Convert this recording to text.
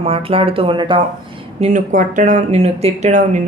మాట్లాడుతూ ఉండటం, నిన్ను కొట్టడం, నిన్ను తిట్టడం, నిన్ను.